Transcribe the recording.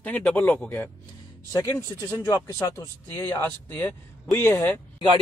हैं कि double lock हो गया है। सेकंड सिचुएशन जो आपके साथ हो सकती है या आ सकती है वो ये है, गाड़ी।